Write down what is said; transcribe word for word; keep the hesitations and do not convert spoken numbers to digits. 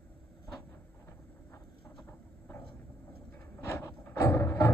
(no speech)